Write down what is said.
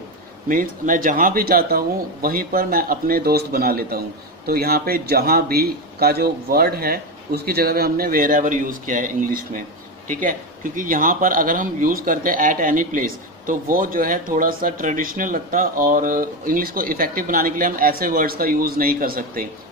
Means मैं जहाँ भी जाता हूँ वहीं पर मैं अपने दोस्त बना लेता हूँ। तो यहाँ पे जहाँ भी का जो वर्ड है उसकी जगह पे हमने where ever use किया है इंग्लिश में, ठीक है। क्योंकि यहाँ पर अगर हम यूज़ करते हैं at any place तो वो जो है थोड़ा सा ट्रेडिशनल लगता और इंग्लिश को इफेक्टिव बनाने के लिए हम ऐसे वर्ड्स का यूज़ नहीं कर सकते।